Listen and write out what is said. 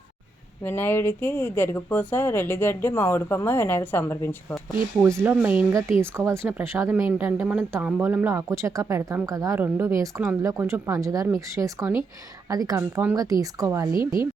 వినాయకుడికి గరికపూస, రెల్లిగడ్డి, మామిడి కొమ్మ వినాయకుడు సమర్పించుకోవాలి. ఈ పూజలో మెయిన్గా తీసుకోవాల్సిన ప్రసాదం ఏంటంటే మనం తాంబూలంలో ఆకు చెక్క పెడతాం కదా, రెండు వేసుకుని అందులో కొంచెం పంచదార మిక్స్ చేసుకొని అది కన్ఫామ్గా తీసుకోవాలి.